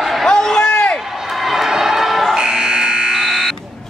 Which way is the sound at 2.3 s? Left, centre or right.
Right.